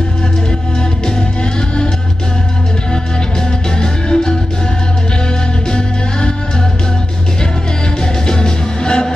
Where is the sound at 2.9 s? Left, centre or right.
Centre.